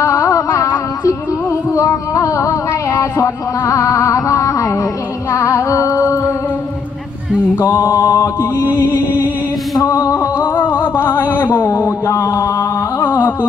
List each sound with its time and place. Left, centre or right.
0.0 s a sound: left
5.3 s music: left
7.5 s mantra: left
9.8 s music: left